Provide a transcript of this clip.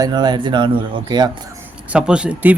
14,400. ஓகேயா? Suppose TV.